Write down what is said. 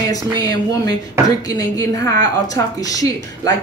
Ass man, woman drinking and getting high or talking shit like.